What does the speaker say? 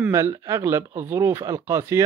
أغلب الظروف القاسية.